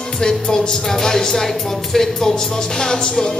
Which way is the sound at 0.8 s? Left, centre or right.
Centre.